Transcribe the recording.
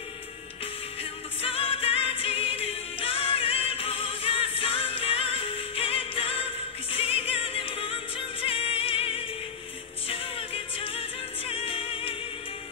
흠뻑 쏟아지는 너를 보다 선명했던 그 시간에 멈춘 채 추억에 젖은 채.